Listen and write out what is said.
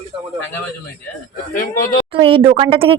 তো এই দোকানটা থেকে।